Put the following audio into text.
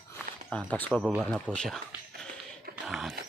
Tapos pababa na po siya. Yan.